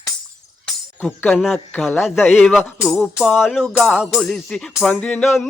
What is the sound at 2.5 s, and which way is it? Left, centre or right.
Music, centre.